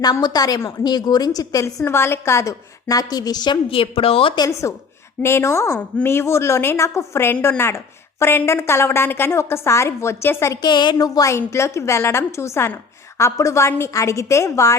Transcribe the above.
నమ్ముతారేమో, నీ గురించి తెలిసిన వాళ్ళకి కాదు, నాకు ఈ విషయం ఎప్పుడో తెలుసు. నేను మీ ఊర్లోనే నాకు ఫ్రెండ్ ఉన్నాడు. ఫ్రెండ్ని కలవడానికని ఒకసారి వచ్చేసరికే నువ్వు ఆ ఇంట్లోకి వెళ్ళడం చూశాను. అప్పుడు వాడిని అడిగితే.